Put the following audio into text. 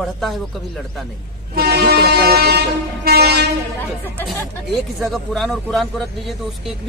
पढ़ता है वो कभी लड़ता नहीं, जो नहीं पढ़ता है वो लड़ता है। तो एक जगह पुराण और कुरान को रख दीजिए तो उसके एक भी।